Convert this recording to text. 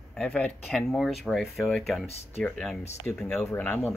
I've had Kenmores where I feel like I'm stooping over and I'm on